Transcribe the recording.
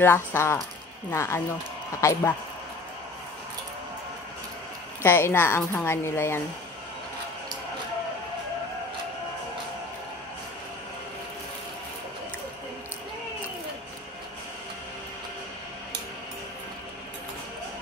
Lasa na ano, kakaiba. Kaya inaanghangan nila yan.